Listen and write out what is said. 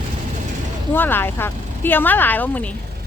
งัวหลายครับเตรียมมาหลายบ่มื้อนี้